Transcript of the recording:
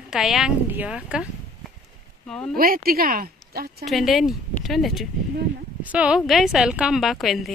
Kayang ndio aka. Naona? We tiga. Twendeni, twende tu. So guys, I'll come back when they